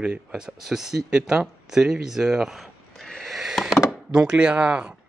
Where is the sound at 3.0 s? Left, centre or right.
Centre.